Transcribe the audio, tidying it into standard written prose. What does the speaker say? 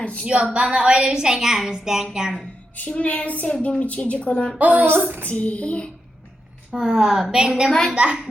Yok, bana öyle bir şey gelmiş, denk gelmedi. Şimdi en sevdiğim içecek olan Oo. Ice tea. Aa, ben de bunda.